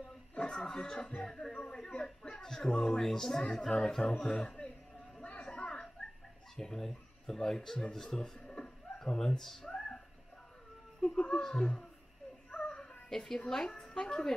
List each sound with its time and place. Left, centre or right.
0.4 s speech: left
4.0 s speech: left
4.3 s speech: centre
5.5 s a sound: left
6.5 s speech: centre
11.1 s speech: left
12.5 s a sound: left
13.5 s speech: centre